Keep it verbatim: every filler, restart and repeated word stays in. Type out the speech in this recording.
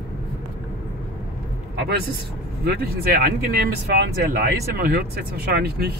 Aber es ist wirklich ein sehr angenehmes Fahren, sehr leise. Man hört es jetzt wahrscheinlich nicht.